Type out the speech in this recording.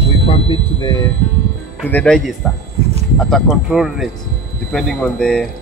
We pump it to the digester at a controlled rate, depending on the